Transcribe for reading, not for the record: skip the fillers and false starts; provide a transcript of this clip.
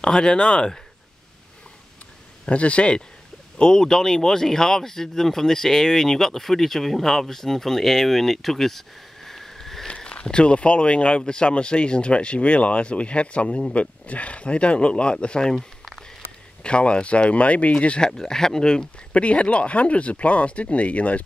I don't know. As I said, all Donny was, he harvested them from this area, and you've got the footage of him harvesting them from the area, and it took us until the following over the summer season to actually realise that we had something, but they don't look like the same colour, so maybe he just happened to, but he had hundreds of plants, didn't he, in those